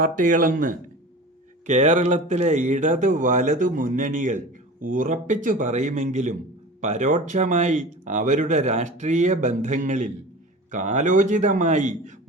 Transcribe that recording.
പാർട്ടികളെന്ന് കേരളത്തിലെ ഇടതു വലതു മുന്നണികൾ ഉറപ്പിച്ചു പറയുമെങ്കിലും പരോക്ഷമായി അവരുടെ രാഷ്ട്രീയ ബന്ധങ്ങളിൽ കാലോചിതമായി.